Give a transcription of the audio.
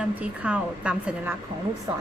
มที่เข้าตามสัญลักษณ์ของลูกศร